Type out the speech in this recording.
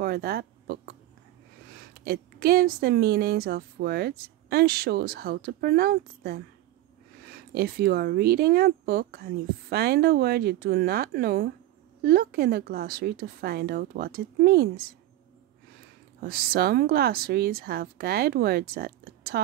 For that book. It gives the meanings of words and shows how to pronounce them. If you are reading a book and you find a word you do not know, look in the glossary to find out what it means. Some glossaries have guide words at the top.